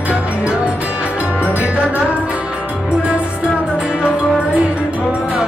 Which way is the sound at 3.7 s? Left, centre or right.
Centre.